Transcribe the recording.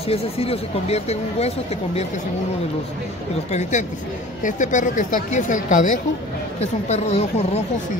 Si ese cirio se convierte en un hueso, te conviertes en uno de los penitentes. Este perro que está aquí es el cadejo, es un perro de ojos rojos y